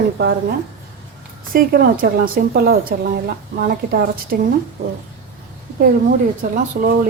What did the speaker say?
பண்ணி பாருங்கள். சீக்கிரம் வச்சிடலாம், சிம்பிளாக வச்சிடலாம். எல்லாம் வணக்கிட்டு அரைச்சிட்டிங்கன்னா போதும். இப்போ இது மூடி வச்சிடலாம். ஸ்லோவ்லி.